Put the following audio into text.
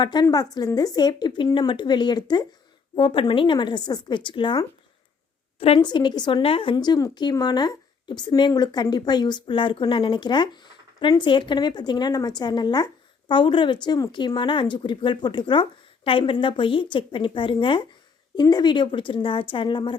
Button பாக்ஸ்லேருந்து safety பின்னை மட்டும் வெளியெடுத்து open பண்ணி நம்ம ட்ரெஸ்ஸஸ்க்கு வச்சுக்கலாம். ஃப்ரெண்ட்ஸ், இன்றைக்கி சொன்ன 5 முக்கியமான டிப்ஸுமே உங்களுக்கு கண்டிப்பாக யூஸ்ஃபுல்லாக இருக்கும்னு நான் நினைக்கிறேன். ஃப்ரெண்ட்ஸ், ஏற்கனவே பார்த்திங்கன்னா நம்ம சேனலில் பவுடரை வச்சு முக்கியமான 5 குறிப்புகள் போட்டிருக்கிறோம். டைம் இருந்தால் போய் செக் பண்ணி பாருங்கள். இந்த வீடியோ பிடிச்சிருந்தா சேனலை மறக்காம.